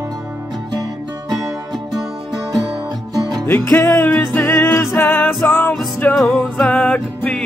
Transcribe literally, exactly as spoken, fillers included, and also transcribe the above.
And carries this house on the stones like a